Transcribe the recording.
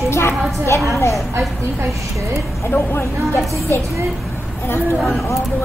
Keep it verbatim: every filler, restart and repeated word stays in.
Cat, get in there. I think I should. I don't want you to get sick and have to run all the way.